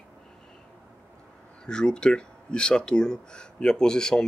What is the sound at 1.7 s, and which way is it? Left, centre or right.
Speech, centre.